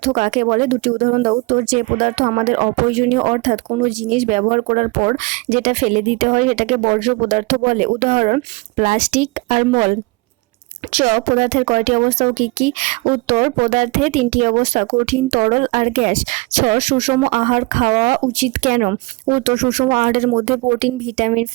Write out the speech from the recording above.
কাকে বলে? দুটি উদাহরণ দাও। উত্তর, যে পদার্থ আমাদের অপ্রয়োজনীয়, অর্থাৎ কোনো জিনিস ব্যবহার করার পর যেটা ফেলে দিতে হয় সেটাকে বর্জ্য পদার্থ বলে। উদাহরণ প্লাস্টিক আর মল। চ, পদার্থের কয়টি অবস্থা ও কী কী? উত্তর, পদার্থে তিনটি অবস্থা, কঠিন, তরল আর গ্যাস। ছ, সুষম আহার খাওয়া উচিত কেন? উত্তর, সুষম আহারের মধ্যে প্রোটিন, ভিটামিন,